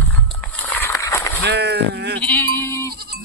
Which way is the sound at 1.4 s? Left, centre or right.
Right.